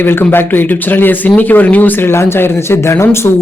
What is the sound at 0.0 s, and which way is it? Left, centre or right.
Speech, left.